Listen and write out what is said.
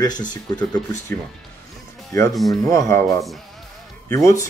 Погрешности какой-то допустимо. Я думаю, ну ага, ладно. И вот.